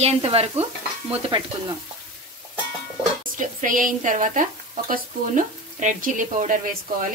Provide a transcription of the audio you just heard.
అయ్యేంత వరకు మూత పెట్టుకుందాం. ఫ్రై అయిన తర్వాత ఒక spoon red chilli powder వేసుకోవాలి.